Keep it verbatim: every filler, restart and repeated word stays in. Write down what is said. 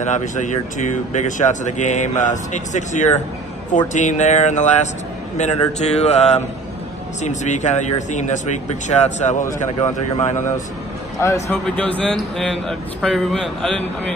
And obviously your two biggest shots of the game, uh, six year fourteen there in the last minute or two. Um, seems to be kind of your theme this week, big shots. Uh, what was kind of going through your mind on those? I just hope it goes in, and I just pray we win. I didn't, I mean,